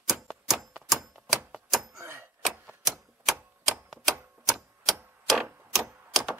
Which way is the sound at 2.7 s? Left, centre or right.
Centre.